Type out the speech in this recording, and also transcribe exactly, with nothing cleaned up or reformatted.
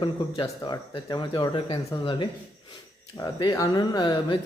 पण खूप जास्त वाटतं, त्यामुळे ते ऑर्डर कॅन्सल झाले. ते आणून म्हणजे.